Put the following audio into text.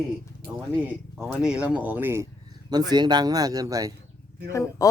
ออกมานี่ ออกมานี่แล้วมาออกนี่ มันเสียงดังมากเกินไป โอ้